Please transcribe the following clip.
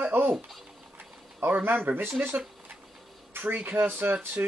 Oh, I remember him. Isn't this a precursor to